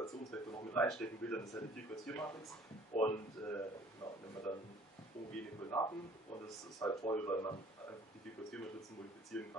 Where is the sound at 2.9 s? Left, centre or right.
Left.